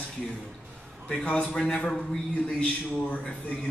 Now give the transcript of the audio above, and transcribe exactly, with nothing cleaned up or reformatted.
Because we're never really sure if the